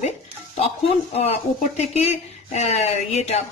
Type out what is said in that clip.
তখন ওপর থেকে ইয়েটা।